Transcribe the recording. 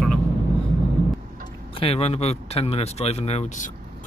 Okay, around about 10 minutes driving now. We just